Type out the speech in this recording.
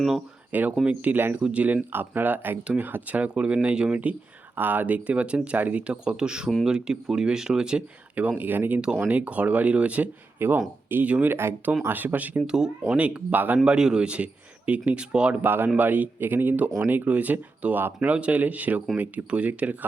এরকম একটি ল্যান্ড খুঁজছিলেন, আপনারা একদমই হাতছাড়া করবেন না এই জমিটি। আর দেখতে পাচ্ছেন চারিদিকটা কত সুন্দর একটি পরিবেশ রয়েছে এবং এখানে কিন্তু অনেক ঘরবাড়ি রয়েছে এবং এই জমির একদম আশেপাশে কিন্তু অনেক বাগান বাড়িও রয়েছে। পিকনিক স্পট, বাগান বাড়ি এখানে কিন্তু অনেক রয়েছে। তো আপনারাও চাইলে সেরকম একটি প্রজেক্টের।